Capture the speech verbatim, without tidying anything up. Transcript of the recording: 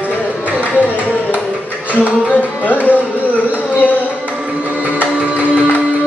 Shura.